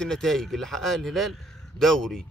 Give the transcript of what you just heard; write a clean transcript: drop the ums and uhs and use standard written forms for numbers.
النتائج اللي حققها الهلال دوري.